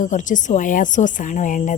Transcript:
കുറച്ച് സോയാ സോസാണ് വേണ്ടത്.